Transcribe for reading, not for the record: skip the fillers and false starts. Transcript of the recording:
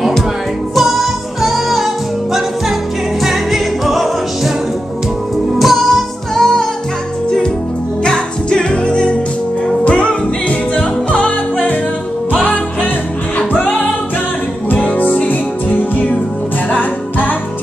All right. What's love but a second-hand emotion? What's love got to do with it? Who needs a heart when a heart can be broken? It may seem to you that I'm acting.